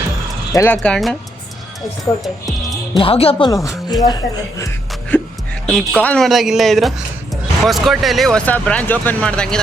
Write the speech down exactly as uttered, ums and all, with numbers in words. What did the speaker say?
ಎಲ್ಲ ಕಾರಣ. ಹೊಸಕೋಟೆ. ಯಾವ ಗ್ಯಾಪಲ್ಲು? ನನ್ಗೆ ಕಾಲ್ ಮಾಡಿದಾಗ ಇಲ್ಲೇ ಇದ್ರು. ಹೊಸಕೋಟೆಯಲ್ಲಿ ಹೊಸ ಬ್ರಾಂಚ್ ಓಪನ್ ಮಾಡ್ದಂಗೆ.